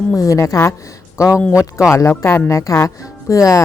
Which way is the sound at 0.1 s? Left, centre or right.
Left.